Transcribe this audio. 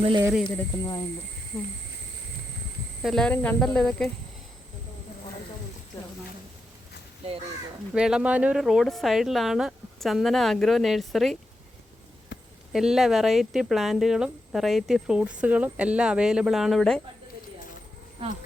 Layer ചെയ്തെടുക്കുന്നതായുണ്ട്. എല്ലാവരും കണ്ടല്ലോ ഇതൊക്കെ. വേളമാനൂർ റോഡ് സൈഡിലാണ് ചന്ദന അഗ്രോ നഴ്സറി. എല്ലാ വെറൈറ്റി പ്ലാന്റുകളും വെറൈറ്റി ഫ്രൂട്ട്സുകളും എല്ലാം അവൈലബിൾ ആണ് ഇവിടെ. ആ.